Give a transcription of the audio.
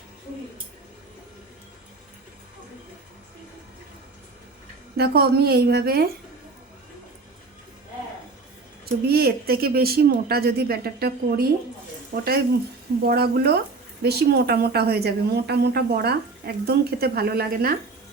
দেখো আমি এইভাবে চুবিয়ে, এর থেকে বেশি মোটা যদি ব্যাটারটা করি, ওটাই বড়াগুলো বেশি মোটা মোটা হয়ে যাবে। মোটা মোটা বড়া একদম খেতে ভালো লাগে না।